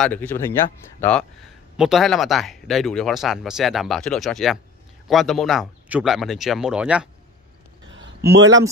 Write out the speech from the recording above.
Được ghi trên màn hình nhá. Đó. 1 tấn 25 vận tải, đầy đủ điều hòa sàn và xe đảm bảo chất lượng cho anh chị em. Quan tâm mẫu nào chụp lại màn hình cho em mẫu đó nhá. 15.